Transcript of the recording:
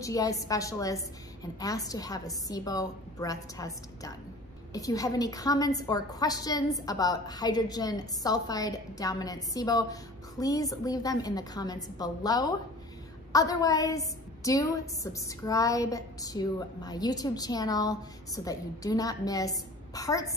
GI specialist and ask to have a SIBO breath test done. If you have any comments or questions about hydrogen sulfide dominant SIBO, please leave them in the comments below. Otherwise, do subscribe to my YouTube channel so that you do not miss parts